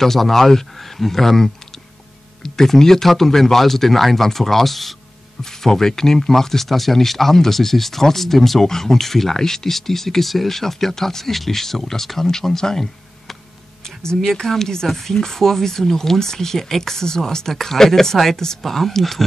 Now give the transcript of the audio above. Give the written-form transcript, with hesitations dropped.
Das Anal definiert hat, und wenn Walser den Einwand vorwegnimmt, macht es das ja nicht anders. Es ist trotzdem so. Und vielleicht ist diese Gesellschaft ja tatsächlich so. Das kann schon sein. Also mir kam dieser Fink vor wie so eine runzliche Echse so aus der Kreidezeit des Beamtentums.